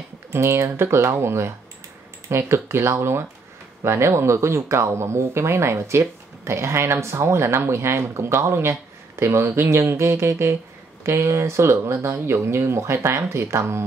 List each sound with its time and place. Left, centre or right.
0.3 s speech: right